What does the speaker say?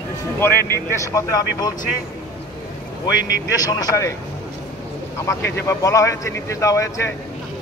উপরের নির্দেশ মতো আমি বলছি, ওই নির্দেশ অনুসারে আমাকে যেভাবে বলা হয়েছে, নির্দেশ দেওয়া হয়েছে।